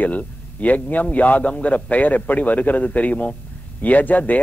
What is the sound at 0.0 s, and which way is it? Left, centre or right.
Speech, left.